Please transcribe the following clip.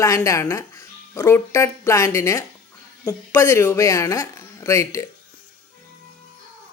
പ്ലാന്റാണ്. റൂട്ടഡ് പ്ലാന്റിന് 30 രൂപയാണ് റേറ്റ്.